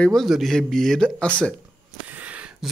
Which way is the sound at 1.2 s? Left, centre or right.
Left.